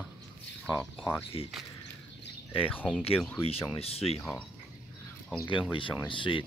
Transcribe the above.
吼，看去，风景非常的媠吼，风景非常的媠。